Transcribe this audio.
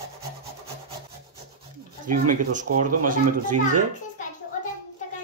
Τρίβουμε και το σκόρδο μαζί με το ginger. Ξέρεις κάτι, όταν θα.